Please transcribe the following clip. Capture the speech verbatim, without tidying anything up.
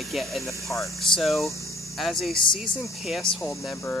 Get in the park. So as a season pass hold member,